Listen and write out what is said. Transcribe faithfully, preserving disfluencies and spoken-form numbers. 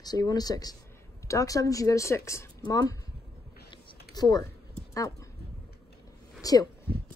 So you want a six. Doc Savage, you got a six. Mom, four. Out. Two.